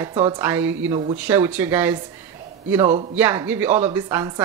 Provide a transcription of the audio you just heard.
I thought I would share with you guys, give you all of this answer.